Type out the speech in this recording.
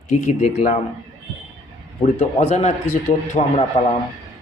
কী কী দেখলাম, পুরীতে অজানা কিছু তথ্য আমরা পেলাম।